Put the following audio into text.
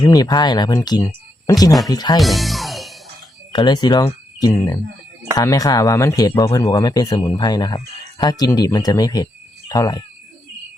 พิมรี่พายนะเพิ่นกิน มันกินฮอดพริกไทยแหม ก็เลยสิลองกินนั่น ถามแม่ค้าว่ามันเผ็ดบ่ เพิ่นบอกว่ามันเป็นสมุนไพรนะครับ ถ้ากินดิบมันจะไม่เผ็ดเท่าไหร่